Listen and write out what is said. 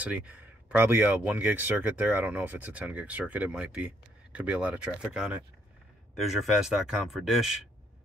Probably a 1 gig circuit there. I don't know if it's a 10 gig circuit. It might be. Could be a lot of traffic on it. There's your fast.com for Dish.